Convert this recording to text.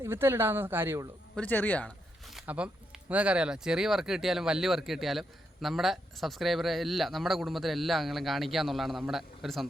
വിത്തലിടാവുന്ന കാര്യമുള്ളൂ, ഒരു ചെറിയതാണ്. അപ്പം നിങ്ങൾക്കറിയാലോ, ചെറിയ വർക്ക് കിട്ടിയാലും വലിയ വർക്ക് കിട്ടിയാലും നമ്മുടെ സബ്സ്ക്രൈബറെ എല്ലാം നമ്മുടെ കുടുംബത്തിലെ എല്ലാ അംഗങ്ങളും കാണിക്കുക എന്നുള്ളതാണ് നമ്മുടെ ഒരു സന്തോഷം.